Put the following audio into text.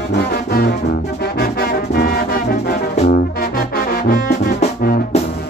(no speech)